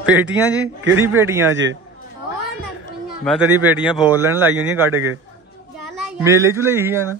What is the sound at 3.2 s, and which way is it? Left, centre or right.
A man's voice, centre.